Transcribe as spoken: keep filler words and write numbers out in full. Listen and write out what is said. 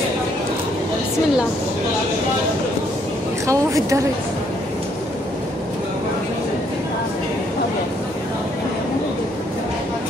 بسم الله، يخوف الدرج.